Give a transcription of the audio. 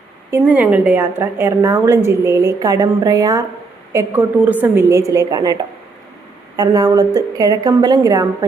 ഇന്ന് ഞങ്ങളുടെ യാത്ര എറണാകുളം ജില്ലയിലെ കടമ്പ്രയാർ എക്കോ ടൂറിസം വില്ലേജിലേക്കാണ് കേട്ടോ. എറണാകുളത്ത് കിഴക്കമ്പലം.